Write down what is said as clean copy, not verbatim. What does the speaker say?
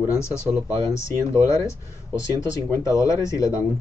Solo pagan $100 o $150 y les dan un